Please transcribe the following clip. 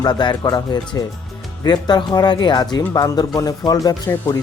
দায়ের করা হয়েছে। গ্রেপ্তার হওয়ার আগে আজিম বান্দরবনে ফল ব্যবসায়।